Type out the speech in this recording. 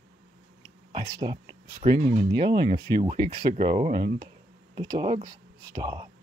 I stopped screaming and yelling a few weeks ago, and the dogs stopped.